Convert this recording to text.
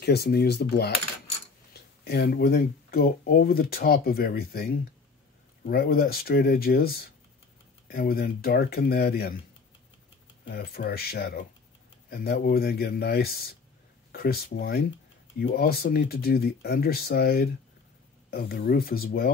Case I'm going to use the black. And we're then go over the top of everything, right where that straight edge is, and we then darken that in for our shadow. And that way we then get a nice crisp line. You also need to do the underside of the roof as well.